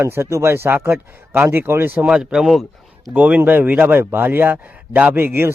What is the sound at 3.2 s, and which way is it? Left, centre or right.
A man's voice, right.